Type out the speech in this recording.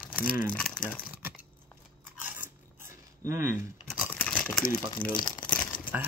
Yeah. It's really fucking good. I